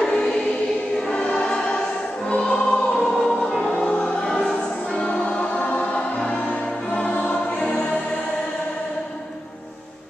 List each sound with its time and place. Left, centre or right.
0.0 s choir: centre
3.7 s music: left